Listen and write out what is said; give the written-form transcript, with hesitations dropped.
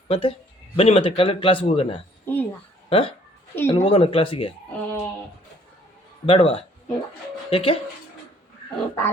ಮತ್ತೆ ಬನ್ನಿ, ಮತ್ತೆ ಕ್ಲಾಸ್ಗೆ ಹೋಗೋಣ. ಇಲ್ಲ. ಹಾಂ, ನಾನು ಹೋಗೋಣ ಕ್ಲಾಸಿಗೆ. ಬೇಡವಾ? ಇಲ್ಲ. ಯಾಕೆ?